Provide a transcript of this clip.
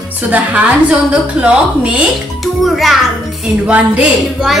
So the hands on the clock make 2 rounds in one day. In one.